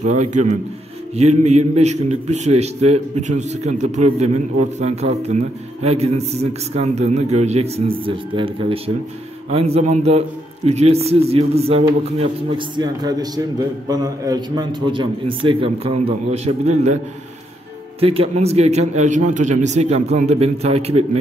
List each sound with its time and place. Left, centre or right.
0.0 s a man's voice: right
18.0 s a man's voice: right